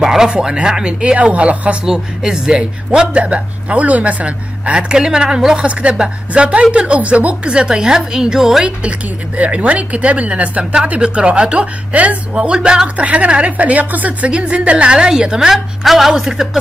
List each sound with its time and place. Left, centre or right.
0.0 s speech: centre
1.9 s a woman's voice: centre; by 7.3 s right
7.4 s speech: centre
9.4 s a woman's voice: right
12.4 s a woman's voice: centre